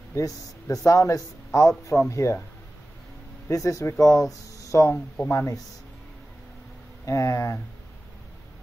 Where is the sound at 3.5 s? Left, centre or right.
Left.